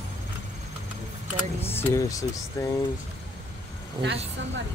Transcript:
Dirty. Seriously stains. That's somebody.